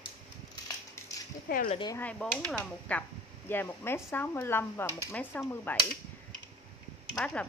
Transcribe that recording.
Tiếp theo là D24 là một cặp dài 1m65 và 1m67. Bát là.